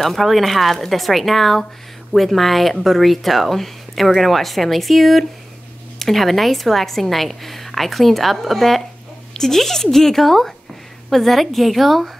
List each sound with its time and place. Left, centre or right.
0.0 s a woman's voice: centre